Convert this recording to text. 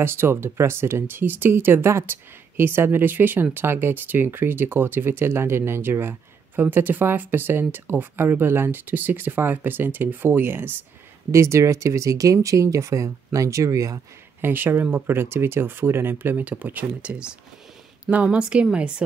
Of the president, he stated that his administration targets to increase the cultivated land in Nigeria from 35% of arable land to 65% in 4 years. This directive is a game changer for Nigeria, ensuring more productivity of food and employment opportunities. Now I'm asking myself,